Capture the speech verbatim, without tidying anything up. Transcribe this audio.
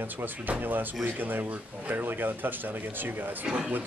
Against West Virginia last week, and they were barely got a touchdown against you guys. What, what